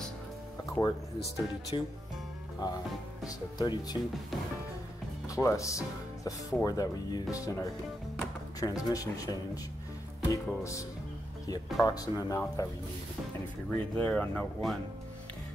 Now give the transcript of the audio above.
A quart is 32, so 32 plus the 4 that we used in our transmission change equals the approximate amount that we need. And if you read there on note 1,